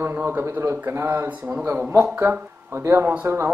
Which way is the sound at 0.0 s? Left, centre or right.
Right.